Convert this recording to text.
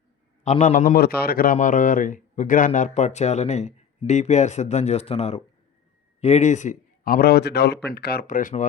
అన్న నందమూరి తారక రామారావు గారి విగ్రహాన్ని ఏర్పాటు చేయాలని డిపిఆర్ సిద్ధం చేస్తున్నారు. ADC Amaravati development corporation వారు.